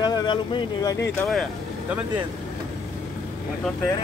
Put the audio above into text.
De aluminio y vainita, vea. ¿Usted me entiende? Tontería.